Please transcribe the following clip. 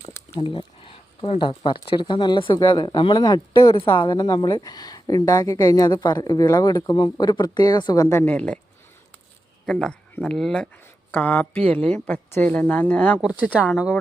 നല്ല ഇപ്പോൾ ഉണ്ടോ, പറിച്ചെടുക്കാൻ നല്ല സുഖമാണ്. നമ്മൾ നട്ട ഒരു സാധനം നമ്മൾ ഉണ്ടാക്കി കഴിഞ്ഞാൽ അത് വിളവെടുക്കുമ്പം ഒരു പ്രത്യേക സുഖം തന്നെയല്ലേ. കണ്ടോ, നല്ല കാപ്പി ഇലയും പച്ച ഇല. ഞാൻ കുറച്ച് ചാണകം.